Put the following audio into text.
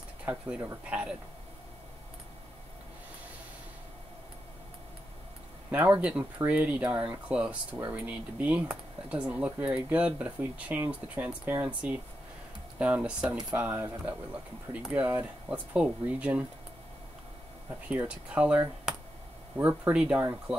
To calculate over padded. Now we're getting pretty darn close to where we need to be. That doesn't look very good, but if we change the transparency down to 75, I bet we're looking pretty good. Let's pull region up here to color. We're pretty darn close.